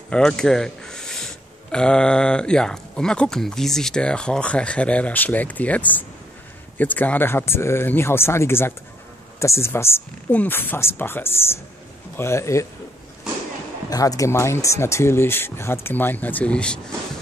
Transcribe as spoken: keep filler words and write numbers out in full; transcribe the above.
Okay. Äh, ja, und mal gucken, wie sich der Jorge Herrera schlägt jetzt. Jetzt gerade hat äh, Michał Sali gesagt, das ist was Unfassbares. Äh, er hat gemeint natürlich, er hat gemeint natürlich,